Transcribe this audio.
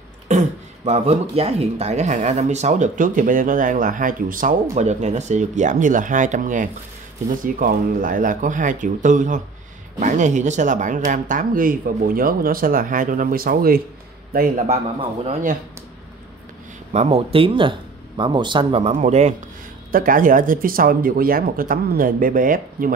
Và với mức giá hiện tại cái hàng A56 đợt trước thì bên em nó đang là 2,6 triệu và đợt này nó sẽ được giảm như là 200 ngàn, thì nó chỉ còn lại là có 2,4 triệu thôi. Bản này thì nó sẽ là bản RAM 8GB và bộ nhớ của nó sẽ là 256GB. Đây là ba mã màu của nó nha. Mã màu tím nè, mã màu xanh và mã màu đen. Tất cả thì ở phía sau em đều có dán một cái tấm nền PPF nhưng mà.